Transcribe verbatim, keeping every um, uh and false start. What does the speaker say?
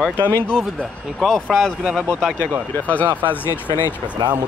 Tamo em dúvida em qual frase que nós vai botar aqui agora. Queria fazer uma frasezinha diferente, pessoal. Dar uma